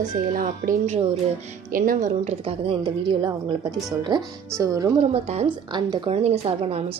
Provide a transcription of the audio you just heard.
செய்யலாம் அப்படின்ற ஒரு எண்ணம் வருன்றதுக்காக தான் இந்த வீடியோவில் அவங்கள பற்றி சொல்கிறேன். ஸோ ரொம்ப ரொம்ப thanks. அந்த குழந்தைங்க சார்பாக நானும்.